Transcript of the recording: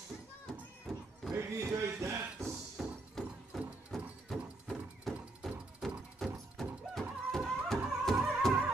Make these guys dance.